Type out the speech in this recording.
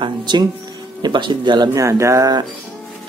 Kancing. Ini pasti di dalamnya ada.